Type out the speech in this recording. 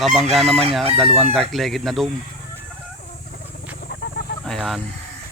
Kabangga naman niya, dalawang dark-legged na dome. Ayan.